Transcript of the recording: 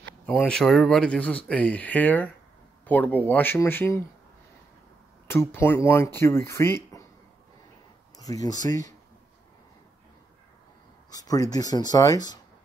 I want to show everybody this is a Haier portable washing machine, 2.1 cubic feet. As you can see, it's pretty decent size.